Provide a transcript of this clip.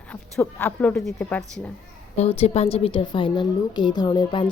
আপলোডও দিতে পারছি না। এটা হচ্ছে পাঞ্জাবিটার ফাইনাল লুক। এই ধরনের।